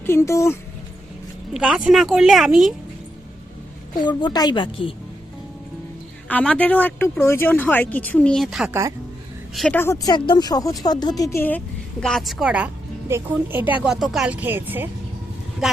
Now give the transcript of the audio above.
কিন্তু গাছ না করলে আমি করবোটাই বাকি। আমাদেরও একটু প্রয়োজন হয় কিছু নিয়ে থাকার, সেটা হচ্ছে একদম সহজ পদ্ধতিতে গাছ করা। দেখুন, এটা গতকাল খেয়েছে।